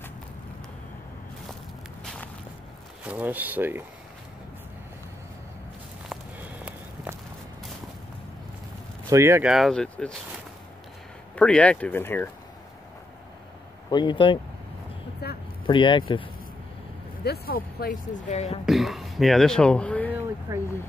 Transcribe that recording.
So let's see. So yeah, guys, it's pretty active in here. What do you think? What's that? Pretty active. This whole place is very active. Yeah, this whole really crazy.